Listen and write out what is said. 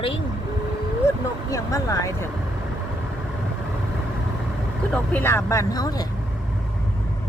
ลิง นกอิหยังมาหลายแท้ คือนกพิราบบ้านเฮาแท้